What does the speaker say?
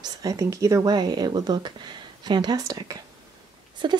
I think either way it would look fantastic. So this